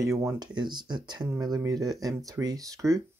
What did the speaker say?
You want is a 10mm M3 screw.